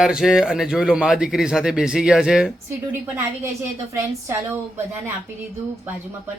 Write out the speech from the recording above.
છે અને જોઈ લો, મા દીકરી સાથે બેસી ગયા છે. સ્વીટુડી પણ આવી ગઈ છે. તો ફ્રેન્ડ્સ, ચાલો, બધાને આપી દીધું. બાજુમાં પણ.